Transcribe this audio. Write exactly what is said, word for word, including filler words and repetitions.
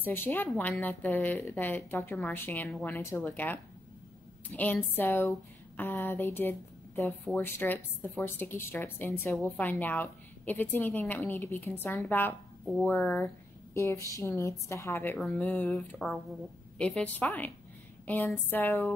So she had one that the that Doctor Marchand wanted to look at. And so uh, they did the four strips, the four sticky strips. And so we'll find out if it's anything that we need to be concerned about, or if she needs to have it removed, or if it's fine. And so